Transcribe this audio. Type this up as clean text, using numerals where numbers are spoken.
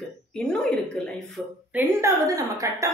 இன்னும் இருக்கு லைஃப். ரெண்டாவது நம்ம கட்ட.